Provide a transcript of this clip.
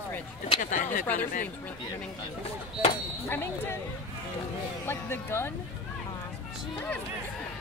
It's got that hook on it, babe. Remington. Remington? Like the gun?